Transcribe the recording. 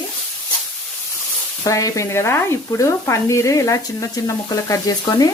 Fry అయిపోయింది కదా. ఇప్పుడు పన్నీరు ఇలా చిన్న చిన్న ముక్కలు కట్ చేసుకొని.